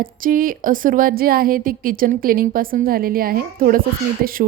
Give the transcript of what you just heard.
आजची सुरुवात जी आहे ती किचन क्लिनिंगपासून झालेली आहे. थोडंसंच मी ते शूट.